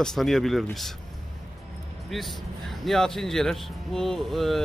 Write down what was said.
Tanıyabilir miyiz? Biz Nihat İnceler. Bu